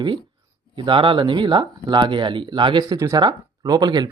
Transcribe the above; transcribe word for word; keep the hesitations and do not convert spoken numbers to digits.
ఈ దారాలు అనేవి ఇలా లాగేయాలి. లాగేస్తే చూసారా, లోపలికి వెళ్ళి.